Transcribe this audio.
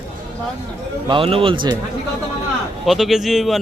52 বলছে। কত কেজি হইব?